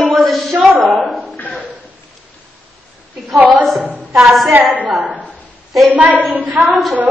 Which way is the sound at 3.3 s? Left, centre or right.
Centre.